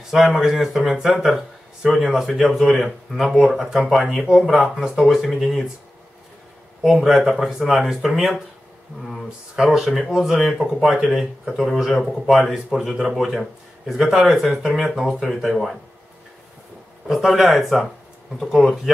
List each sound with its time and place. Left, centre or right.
0.1 s speech: centre
6.8 s speech: centre
17.1 s speech: centre